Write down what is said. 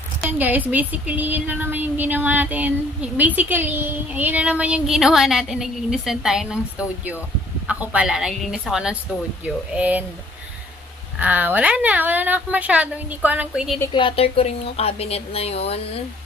And guys, basically, yun lang naman yung ginawa natin. Basically, ayun na naman yung ginawa natin. Naglinis na tayo ng studio. Ako pala, naglinis ako ng studio. And, wala na. Wala na ako masyado. Hindi ko alam kung i-declutter ko rin yung cabinet na yun.